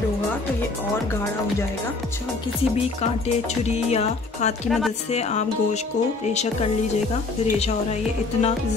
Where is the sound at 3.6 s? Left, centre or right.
Left.